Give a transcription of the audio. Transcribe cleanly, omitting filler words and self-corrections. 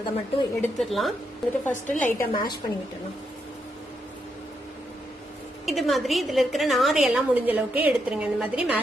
அதை மட்டும் எடுத்துடலாம். வந்துட்டு ஃபர்ஸ்ட் லைட்டாக மேஷ் பண்ணி விட்டுடலாம். இது மாதிரி இதில் இருக்கிற நாரையெல்லாம் முடிஞ்ச அளவுக்கு எடுத்துருங்க. இந்த மாதிரி மேஷ்.